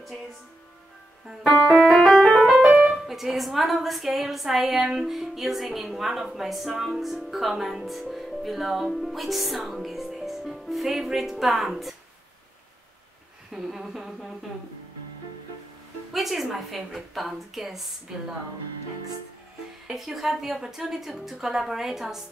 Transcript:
Which is one of the scales I am using in one of my songs. Comment below which song is this. Favorite band? Which is my favorite band? Guess below next. If you had the opportunity to collaborate on